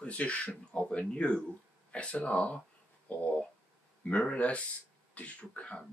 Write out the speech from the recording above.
Acquisition of a new SLR or mirrorless digital camera.